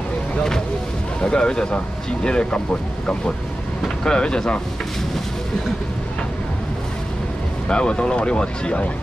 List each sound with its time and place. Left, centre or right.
1.2 s speech: left
7.6 s speech: left